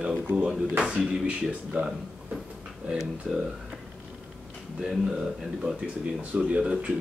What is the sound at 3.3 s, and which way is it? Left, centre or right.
Speech, centre.